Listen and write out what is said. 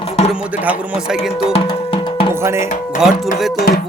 পুকুরের মধ্যে ঠাকুরমশাই কিন্তু ওখানে ঘর তুলবে। তো ওই।